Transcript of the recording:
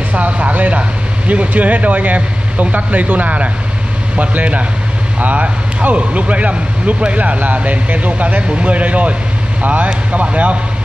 Sao sáng lên à? Nhưng còn chưa hết đâu anh em. Công tắc Daytona này bật lên này. Đấy. Lúc nãy là đèn Kenzo KZ40 đây thôi. Đấy, các bạn thấy không?